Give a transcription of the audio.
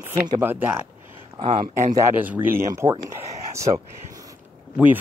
Think about that. And that is really important. So we've